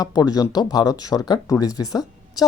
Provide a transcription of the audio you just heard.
পর্যন্ত ভারত সরকার tourist visa.